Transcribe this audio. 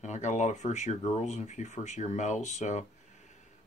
And I got a lot of first-year girls and a few first-year males, so